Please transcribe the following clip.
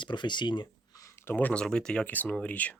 Професійні, то можна зробити якісну річ.